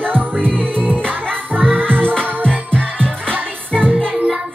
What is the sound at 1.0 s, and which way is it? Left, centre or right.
Music, right.